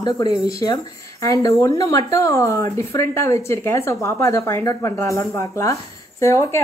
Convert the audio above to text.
சாப்பிடக்கூடிய விஷயம். அண்ட் ஒன்று மட்டும் டிஃப்ரெண்ட்டாக வச்சுருக்கேன். ஸோ பாப்பா அதை ஃபைண்ட் அவுட் பண்ணுறாளான்னு பார்க்கலாம். சரி, ஓகே.